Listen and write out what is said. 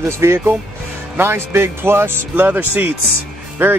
This vehicle. Nice big plush leather seats. Very